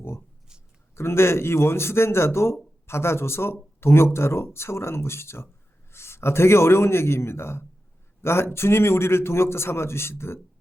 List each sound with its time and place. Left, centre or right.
0.9 s a man's voice: left